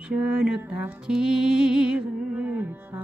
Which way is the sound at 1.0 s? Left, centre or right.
Centre.